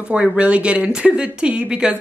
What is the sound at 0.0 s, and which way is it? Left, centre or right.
Speech, centre.